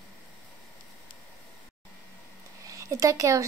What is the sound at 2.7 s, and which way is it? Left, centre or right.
Speech, right.